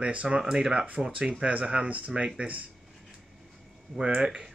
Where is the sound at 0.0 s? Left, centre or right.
Right.